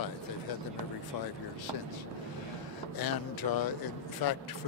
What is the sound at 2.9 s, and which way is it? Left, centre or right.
Speech, left.